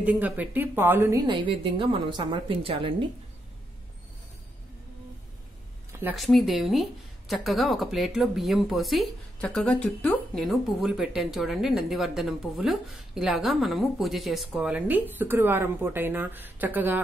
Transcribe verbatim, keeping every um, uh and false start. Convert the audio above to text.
నైవేద్యంగా పెట్టి పాలుని నైవేద్యంగా మనం సమర్పించాలండి. లక్ష్మీదేవిని చక్కగా ఒక ప్లేట్లో బియ్యం పోసి చక్కగా చుట్టూ నేను పువ్వులు పెట్టాను చూడండి, నందివర్ధనం పువ్వులు. ఇలాగా మనము పూజ చేసుకోవాలండి. శుక్రవారం పూటైనా చక్కగా.